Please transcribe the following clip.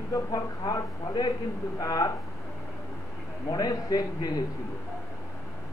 ফল খাওয়ার ফলে কিন্তু তার মনে সেক জেগেছিল।